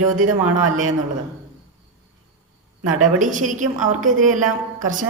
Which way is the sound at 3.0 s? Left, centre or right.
Right.